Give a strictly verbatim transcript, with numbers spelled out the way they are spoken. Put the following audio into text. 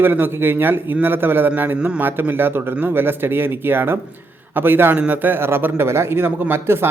വില നോക്കിക്കഴിഞ്ഞാൽ ഇന്നലത്തെ വില തന്നെയാണ് ഇന്നും, മാറ്റമില്ലാതെ തുടരുന്നു. വില സ്റ്റഡിയായി നിൽക്കുകയാണ്. അപ്പോൾ ഇതാണ് ഇന്നത്തെ റബ്ബറിന്റെ വില. ഇനി നമുക്ക് മറ്റ്.